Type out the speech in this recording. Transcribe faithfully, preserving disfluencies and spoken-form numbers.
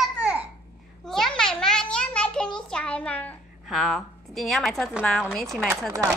子，你要买吗？你要买给你小孩吗？好，弟弟，你要买车子吗？我们一起买车子好。